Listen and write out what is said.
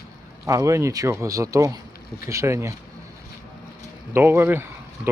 Але нічого, зато у кишені долари.